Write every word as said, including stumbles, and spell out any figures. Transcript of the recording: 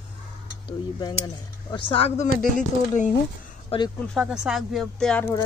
तो ये बैंगन है। और साग तो मैं डेली तोड़ रही हूँ, और एक कुल्फा का साग भी अब तैयार हो रहा है।